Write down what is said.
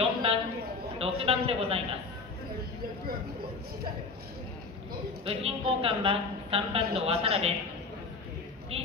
4番、6番でございます。部品交換は3番の渡辺。